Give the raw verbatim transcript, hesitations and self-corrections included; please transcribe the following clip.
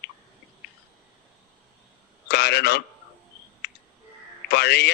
കാരണം പഴയ.